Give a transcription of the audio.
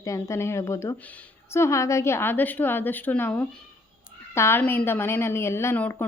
ಅಂತಲೇ ಹೇಳ್ಬೋದು. ಸೊ ಹಾಗಾಗಿ ಆದಷ್ಟು ಆದಷ್ಟು ನಾವು ತಾಳ್ಮೆಯಿಂದ ಮನೆಯಲ್ಲಿ ಎಲ್ಲ ನೋಡಿಕೊಂಡು.